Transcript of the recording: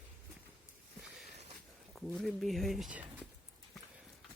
Кури бігають.